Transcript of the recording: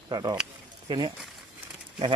ตัดออกแค่นี้